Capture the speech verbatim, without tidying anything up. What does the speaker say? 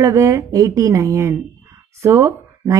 எவ்வளவு? Eighty nine. So.